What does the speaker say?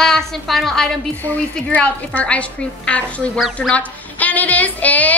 Last and final item before we figure out if our ice cream actually worked or not. And it is a...